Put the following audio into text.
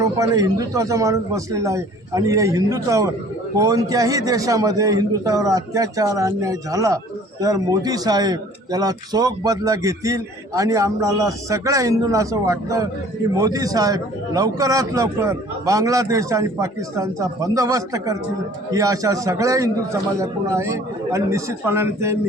रूपाने हिंदुत्वाचा माणूस बसलेला आहे आणि हे हिंदुत्वावर कोणत्याही देशामध्ये हिंदुत्वावर अत्याचार, अन्याय झाला तर मोदी साहेब त्याला चोख बदला घेतील. आणि आम्हाला सगळ्या हिंदूंना असं वाटतं की मोदी साहेब लवकरात लवकर बांगलादेश आणि पाकिस्तानचा बंदोबस्त करतील, ही आशा सगळ्या हिंदू समाजाकडून आहे आणि निश्चितपणाने ते.